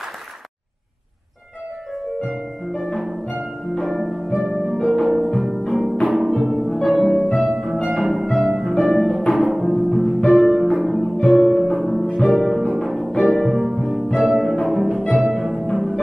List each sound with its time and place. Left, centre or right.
2.2 s music: centre
3.7 s harp: centre
5.0 s music: centre
8.8 s harp: centre
9.3 s music: centre
15.6 s music: centre